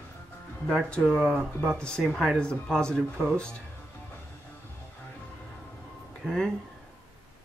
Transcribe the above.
Back to about the same height as the positive post. Okay.